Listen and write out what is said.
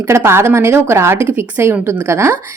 ఇక్కడ పాదం అనేది ఒక రాడ్కి ఫిక్స్ అయి ఉంటుంది కదా.